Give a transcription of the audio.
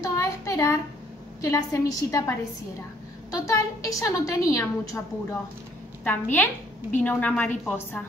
A esperar que la semillita apareciera. Total, ella no tenía mucho apuro. También vino una mariposa.